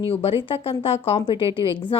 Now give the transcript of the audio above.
ನೀವು ಬರೀತಕ್ಕಂಥ competitive exam.